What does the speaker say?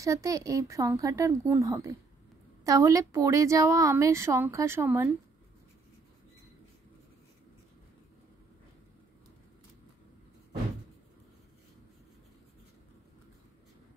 সাথে এই সংখ্যাটার গুণ হবে। তাহলে পড়ে যাওয়া আমের সংখ্যা সমান